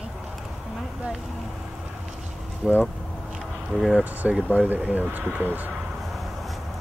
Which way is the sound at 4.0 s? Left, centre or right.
Right.